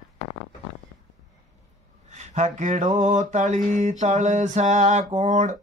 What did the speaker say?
हकड़ो तली तल सै कौन।